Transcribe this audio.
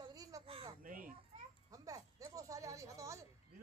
नहीं। हम बे देखो सारे आ रही है तो आज।